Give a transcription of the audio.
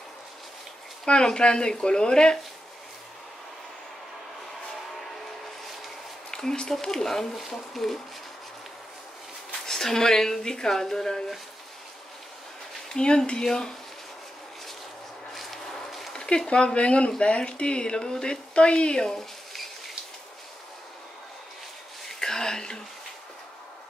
Qua non prende il colore. Come sto parlando qua? Sto morendo di caldo, raga. Mio Dio. Perché qua vengono verdi? L'avevo detto io. Che caldo.